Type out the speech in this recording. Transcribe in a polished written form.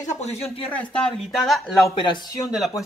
Esa posición tierra está habilitada la operación de la puesta.